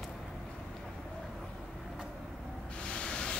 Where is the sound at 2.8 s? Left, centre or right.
Left.